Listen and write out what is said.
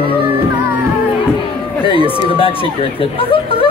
Hey, you see the back shake, you're kid.